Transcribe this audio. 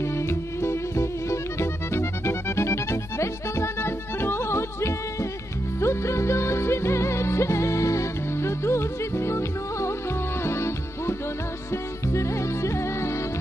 Sve što danas prođe, sutra doći neće, produži smo mnogo put do naše sreće.